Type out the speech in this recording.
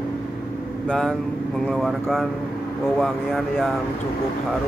Dan mengeluarkan wewangian yang cukup harum.